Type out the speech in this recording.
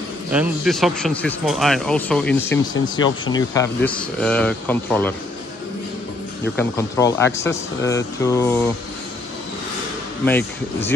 And this option is more. Also in SimCNC option you have this controller. You can control access to make